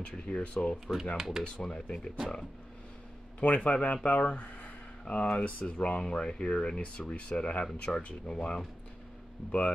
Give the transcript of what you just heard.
Entered here. So for example, this one, I think it's 25 amp hour. This is wrong right here. It needs to reset. I haven't charged it in a while. But